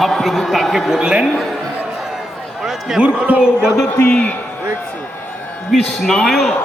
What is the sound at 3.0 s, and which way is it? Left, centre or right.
Speech, right.